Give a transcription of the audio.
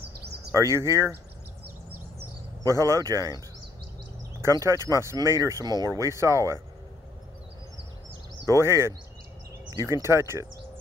Are you here? Well, hello, James. Come touch my meter some more. We saw it. Go ahead. You can touch it.